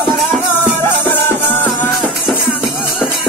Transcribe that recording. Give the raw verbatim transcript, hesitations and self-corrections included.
Rama Rama Rama.